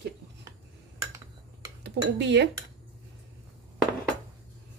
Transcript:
Tepung ubi ya.